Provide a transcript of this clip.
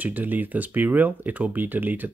To delete this BeReal, it will be deleted.